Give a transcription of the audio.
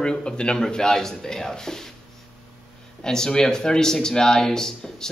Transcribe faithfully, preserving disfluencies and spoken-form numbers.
Root of the number of values that they have. And so we have thirty-six values. So